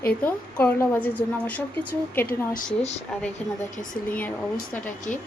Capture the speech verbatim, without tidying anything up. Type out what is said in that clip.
এই তো করলা ভাজির জন্য আমার সব কিছু কেটে নেওয়া শেষ। আর এখানে দেখে সিলিংয়ের অবস্থাটা কি।